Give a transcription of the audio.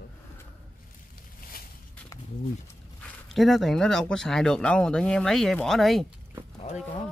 Ui. Cái đó tiền nó đâu có xài được đâu, tự nhiên em lấy về bỏ đi. Bỏ đi con.